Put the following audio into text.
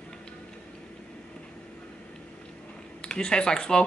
These taste like slow